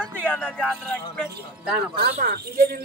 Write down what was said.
ஆமா, இங்க.